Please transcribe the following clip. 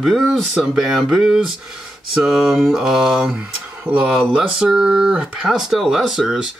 Some bamboos, some lesser pastel lessers.